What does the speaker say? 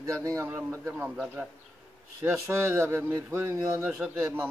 ইদানিং আমরা মধ্যে মামলাটা শেষ হয়ে যাবে। মিরপুর ইউনিয়নের সাথে।